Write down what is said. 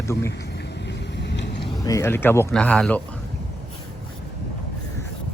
Dumi. May alikabok na halo.